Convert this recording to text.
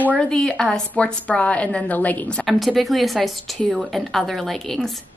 For the sports bra and then the leggings, I'm typically a size 2 in other leggings.